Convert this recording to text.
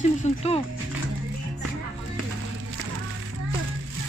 Sino to?